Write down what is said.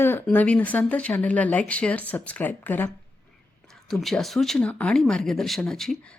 नवीन असाल तर चॅनलला like, share, subscribe करा. तुमच्या सूचना आणि मार्गदर्शनाची.